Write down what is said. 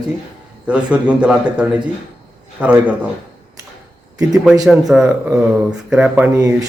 त्याचा शोध घेऊन त्याला अटक करण्याची कारवाई करत आहोत. किती पैशांचा स्क्रॅप आणि?